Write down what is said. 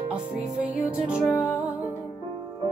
Are free for you to draw.